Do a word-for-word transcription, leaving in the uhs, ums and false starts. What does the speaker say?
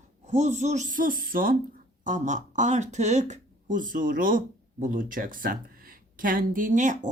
Huzursuzsun ama artık huzuru bulacaksın. Kendine.